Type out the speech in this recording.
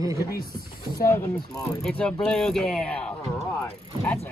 Could be 7. It's a bluegill. All right. That's a